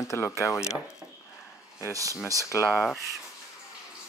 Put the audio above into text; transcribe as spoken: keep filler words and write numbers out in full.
Lo que hago yo es mezclar.